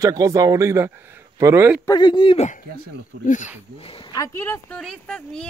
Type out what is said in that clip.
Muchas cosas bonitas, pero es pequeñita. ¿Qué hacen los turistas aquí? Aquí los turistas vienen.